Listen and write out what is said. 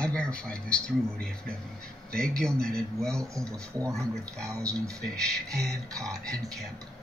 I verified this through ODFW. They gillnetted well over 400,000 fish and caught and kept.